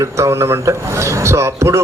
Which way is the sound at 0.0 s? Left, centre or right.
Right.